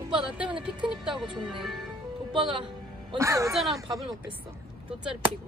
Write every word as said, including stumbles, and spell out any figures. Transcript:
오빠 나 때문에 피크닉도 하고 좋네. 오빠가 언제 여자랑 밥을 먹겠어. 돗자리 피고.